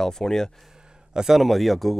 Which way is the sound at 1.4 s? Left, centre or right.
Centre.